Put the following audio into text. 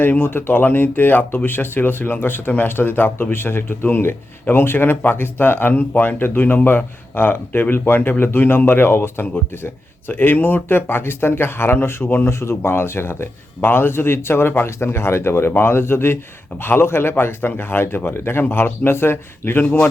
এই মুহূর্তে তলানিতে আত্মবিশ্বাস ছিল, শ্রীলঙ্কার সাথে ম্যাচটা দিতে আত্মবিশ্বাস একটু তুঙ্গে, এবং সেখানে পাকিস্তান পয়েন্টে 2 নম্বর পয়েন্ট টেবিলে 2 নম্বরে অবস্থান করতেছে। তো এই মুহূর্তে পাকিস্তানকে হারানোর সুবর্ণ সুযোগ বাংলাদেশের হাতে। বাংলাদেশ যদি ইচ্ছা করে পাকিস্তানকে হারাইতে পারে, বাংলাদেশ যদি ভালো খেলে পাকিস্তানকে হারাইতে পারে। দেখেন ভারত ম্যাচে লিটন কুমার।